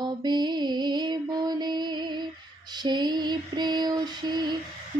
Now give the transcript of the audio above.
হবে বলে সেই প্রেয়সী।